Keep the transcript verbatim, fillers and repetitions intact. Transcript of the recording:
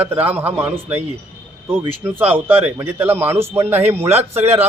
राम हा माणूस नाहीये, तो विष्णूचा अवतार आहे. म्हणजे त्याला माणूस म्हणणं हे मुळात सगळ्या राम.